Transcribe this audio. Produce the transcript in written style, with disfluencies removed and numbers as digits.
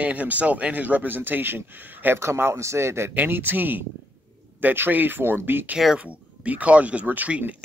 Himself and his representation have come out and said that any team that trade for him, be careful, be cautious, because we're treating